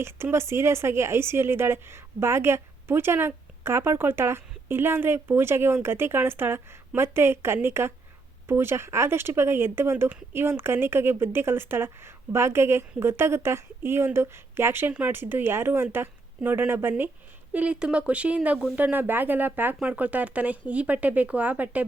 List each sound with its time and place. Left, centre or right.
0.0 s speech: right
17.5 s speech: right
18.8 s speech: right